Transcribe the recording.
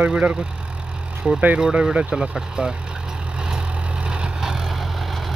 Weeder को छोटा ही rotor weeder चला सकता है।